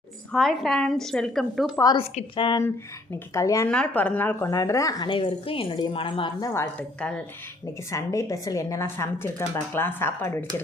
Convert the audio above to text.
Hi friends, welcome to Paru's kitchen. இன்றைக்கி கல்யாண நாள், பிறந்த நாள் கொண்டாடுற அனைவருக்கும் என்னுடைய மனமார்ந்த வாழ்த்துக்கள். இன்றைக்கி சண்டே ஸ்பெஷல் என்னெல்லாம் சமைச்சிருக்கேன் பார்க்கலாம். சாப்பாடு வடிச்சிருக்கேன்.